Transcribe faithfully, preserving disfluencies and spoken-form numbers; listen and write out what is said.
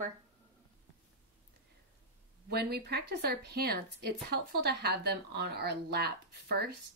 When we practice our pants, it's helpful to have them on our lap first.